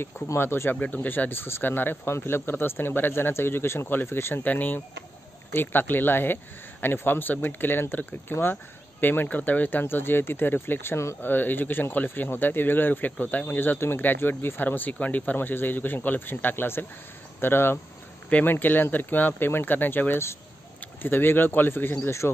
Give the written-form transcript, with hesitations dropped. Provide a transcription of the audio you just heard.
एक खूप महत्त्वाची अपडेट तुमच्याशी डिस्कस करणार आहे. Form fill up करत असताना बऱ्याच जणांचं एज्युकेशन क्वालिफिकेशन त्यांनी एक टाकलेलं आहे आणि फॉर्म सबमिट केल्यानंतर किंवा पेमेंट करता वेळेस त्यांचं जे तिथे reflection education qualification होत आहे ते वेगळं रिफ्लेक्ट होत आहे. म्हणजे जर तुम्ही ग्रॅज्युएट बी फार्मसी किंवा डी फार्मसीचं एज्युकेशन क्वालिफिकेशन टाकलं असेल तर पेमेंट केल्यानंतर किंवा पेमेंट करण्याच्या वेळेस तिथं वेगळं क्वालिफिकेशन तिथं शो.